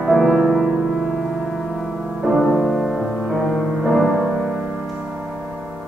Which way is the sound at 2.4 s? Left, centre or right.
Centre.